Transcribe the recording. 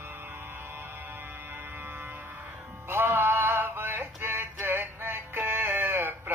Bhavaja Janaka.